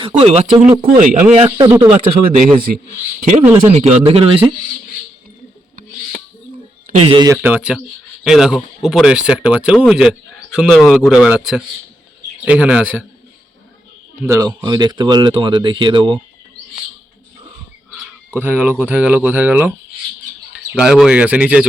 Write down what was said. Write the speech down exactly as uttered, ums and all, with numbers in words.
কই বাচ্চাগুলো কই? আমি একটা দুটো বাচ্চা সবে দেখেছি, খেয়ে ফেলেছে নাকি অর্ধেকের বেশি? এই যে, এই যে একটা বাচ্চা, এই দেখো উপরে এসছে একটা বাচ্চা, ওই যে সুন্দরভাবে ঘুরে বেড়াচ্ছে, এখানে আছে। দাঁড়াও আমি দেখতে পারলে তোমাদের দেখিয়ে দেবো। কোথায় গেল, কোথায় গেল, কোথায় গেল? গায়েব হয়ে গেছে, নিচে।